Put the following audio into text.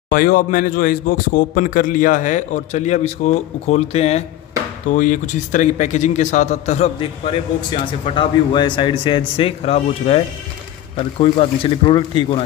भाइयों अब मैंने जो है इस बॉक्स को ओपन कर लिया है और चलिए अब इसको खोलते हैं। तो ये कुछ इस तरह की पैकेजिंग के साथ आता है और आप देख पा रहे हैं बॉक्स यहाँ से फटा भी हुआ है, साइड से एज से ख़राब हो चुका है, पर कोई बात नहीं, चलिए प्रोडक्ट ठीक होना।